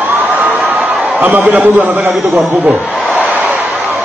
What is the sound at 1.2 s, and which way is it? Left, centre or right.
Speech, right.